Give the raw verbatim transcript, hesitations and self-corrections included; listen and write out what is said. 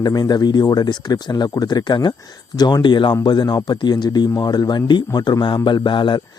ரெண்டுமே இந்த வீடியோவோட டிஸ்கிரிப்ஷனில் கொடுத்துருக்காங்க. ஜாண்டியர் ஐம்பது நாற்பத்தி அஞ்சு டி மாடல் வண்டி மற்றும் ஆம்பல் பேலர்.